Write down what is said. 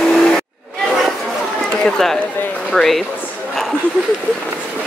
Look at that. Great.